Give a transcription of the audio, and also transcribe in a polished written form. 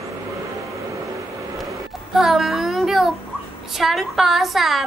ผมอยู่ชั้นป.3